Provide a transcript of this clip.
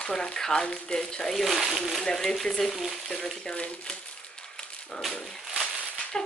Ancora calde, cioè io le avrei prese tutte praticamente. Mamma mia.